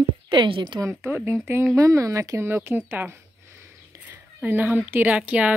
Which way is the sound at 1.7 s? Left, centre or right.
Right.